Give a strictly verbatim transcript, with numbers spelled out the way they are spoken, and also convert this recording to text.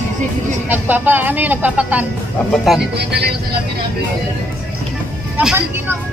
Nagpapa, ano yun, nagpapatan. Papatan. Dapat ginawa.